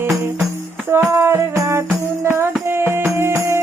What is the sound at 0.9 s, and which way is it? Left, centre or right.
Music, right.